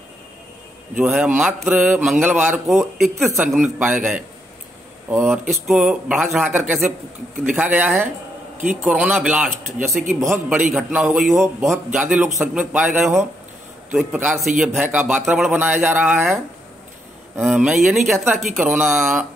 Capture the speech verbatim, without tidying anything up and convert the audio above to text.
जो है मात्र मंगलवार को इकतीस संक्रमित पाए गए। और इसको बढ़ा चढ़ाकर कैसे लिखा गया है कि कोरोना ब्लास्ट, जैसे कि बहुत बड़ी घटना हो गई हो, बहुत ज़्यादा लोग संक्रमित पाए गए हों, तो एक प्रकार से ये भय का वातावरण बनाया जा रहा है। आ, मैं ये नहीं कहता कि कोरोना।